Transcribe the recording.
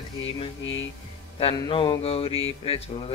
धीमहि तन्नो गौरी प्रचोदयात्।